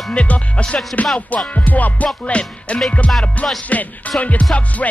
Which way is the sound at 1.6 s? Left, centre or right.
Left.